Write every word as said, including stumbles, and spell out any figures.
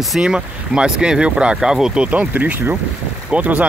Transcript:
Cima, mas quem veio pra cá voltou tão triste, viu? Contra os